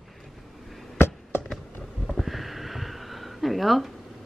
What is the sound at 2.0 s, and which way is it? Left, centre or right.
Sniff, centre.